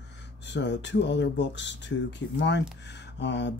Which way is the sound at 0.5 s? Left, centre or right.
Left.